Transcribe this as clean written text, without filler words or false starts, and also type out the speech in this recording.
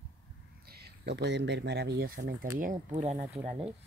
Lo pueden ver maravillosamente bien, pura naturaleza.